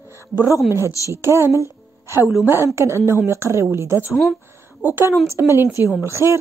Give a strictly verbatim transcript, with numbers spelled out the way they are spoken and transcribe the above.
بالرغم من هادشي كامل حاولوا ما أمكن انهم يقريوا وليداتهم وكانوا متاملين فيهم الخير.